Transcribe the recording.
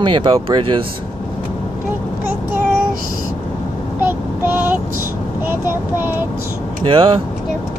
Me about bridges. Big bridges, big bridge, little bridge. Yeah? Little.